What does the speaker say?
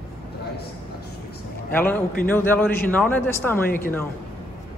Atrás, a suspensão. O pneu dela original não é desse tamanho aqui, não.